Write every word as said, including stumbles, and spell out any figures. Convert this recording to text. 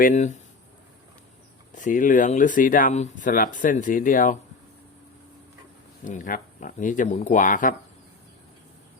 เป็น สีเหลืองหรือสีดำสลับเส้นสีเดียว นี่ครับอันนี้จะหมุนขวาครับ